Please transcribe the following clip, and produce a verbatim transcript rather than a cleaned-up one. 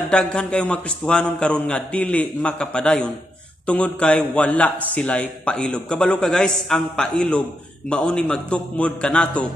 Daghan kayo mga Kristohanon karon nga dili makapadayon tungod kay wala sila'y pailob. Kabalo ka guys, ang pailob mao ni magtukmod kanato.